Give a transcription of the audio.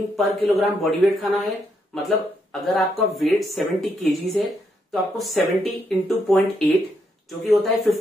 पर kilogram body weight खाना है। मतलब अगर आपका वेट 70 kg है तो आपको 70 into 0.8 जो कि होता है।